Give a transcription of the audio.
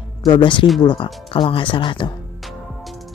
12.000 loh kalau nggak salah tuh.